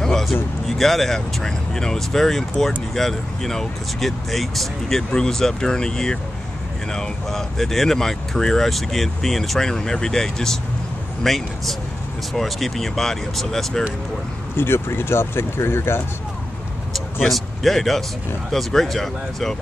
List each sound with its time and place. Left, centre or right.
0.0 s speech: centre
14.6 s speech: left
17.3 s speech: centre